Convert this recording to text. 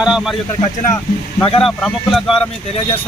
మరియు ఇక్కడికి వచ్చిన నగర ప్రముఖుల ద్వారా మేము తెలియజేస్తున్నాం.